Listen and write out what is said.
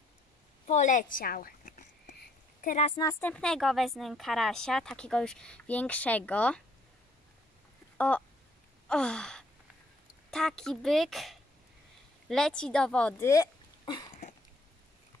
Poleciał. Teraz następnego wezmę karasia, takiego już większego. O, taki byk leci do wody.